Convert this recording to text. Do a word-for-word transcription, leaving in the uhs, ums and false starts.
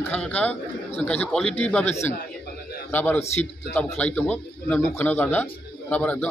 Kha kha chwng kaisa quality babe chwng rubber sheet tabuk khlai tongo, nukkhana jaga rubber ekdom.